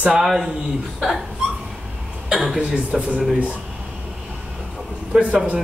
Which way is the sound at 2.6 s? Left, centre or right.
Right.